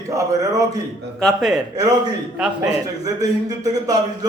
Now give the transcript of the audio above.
কাফের। এরাও কি? কাফের। এরাও কি? কাফের। মুশরিক। যেতে হিন্দুর থেকে তাবিজ।